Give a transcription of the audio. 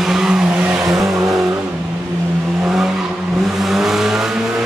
(no speech)